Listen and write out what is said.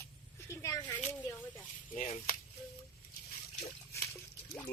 กินแต่อาหารอย่างเดียวก็จ้ะ แม่น